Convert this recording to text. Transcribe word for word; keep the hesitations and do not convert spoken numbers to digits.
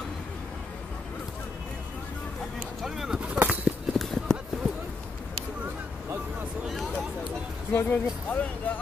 Cuma cuma cuma.